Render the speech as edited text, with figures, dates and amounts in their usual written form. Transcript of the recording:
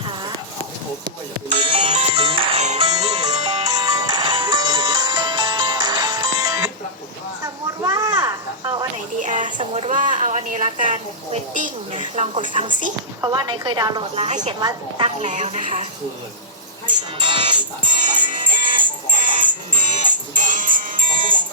คะ เอาให้ครบด้วยอย่าไปลืมนะตรงนี้ของนี้เลย นี่ปรากฏว่า สมมติว่าเอาอันไหนดีอะสมมติว่าเอาอันนี้ละกัน wedding นะ ลองกดฟังสิ เพราะว่าในเคยดาวน์โหลดแล้วให้เขียนว่าตั้งแล้วนะคะ เชิญให้กรรมการบริษัทไปพบสคบวันพรุ่งนี้ครับคุณผู้ชมสคบ.